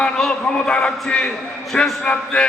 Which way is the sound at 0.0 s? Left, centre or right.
Centre.